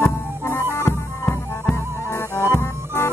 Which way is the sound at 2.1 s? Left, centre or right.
Left.